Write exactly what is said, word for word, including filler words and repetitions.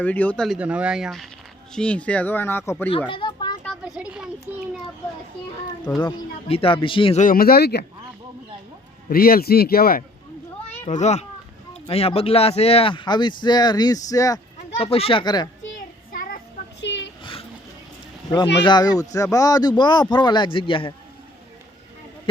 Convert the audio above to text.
Video ઉતારી લીધો ને હવે અહીંયા સિંહ છે, જો એનો આખો પરિવાર. આપણે તો પાંકા પર ચડી ગયા ને સિંહ ને સિંહ. તો જો ગીતા બી સિંહ જોયો, મજા આવી કે? રિયલ સિંહ કહેવાય. તો જો અહીંયા બગલા છે, હાવીસ છે, રીંછ છે, તપસ્યા કરે. સારસ પક્ષી. જો મજા આવે એવું જ છે બધું, બહુ ફરવા લાયક જગ્યા છે.